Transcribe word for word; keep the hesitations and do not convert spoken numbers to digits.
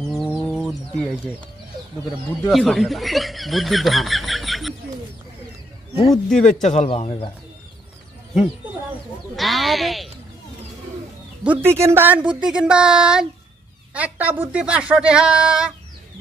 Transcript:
বুদ্ধি এই যে লোকের বুদ্ধি আছে, বুদ্ধির দোকান, বুদ্ধি বেচা চলবা আমি এবার। হুম। আরে বুদ্ধি কিনবান, বুদ্ধি কিনবান, একটা বুদ্ধি পাঁচশো টাকা।